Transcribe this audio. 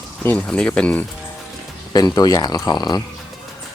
นี่นะครับนี่ก็เป็นตัวอย่างของ